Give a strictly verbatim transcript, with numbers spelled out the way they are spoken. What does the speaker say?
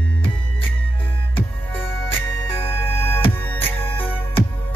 (no speech)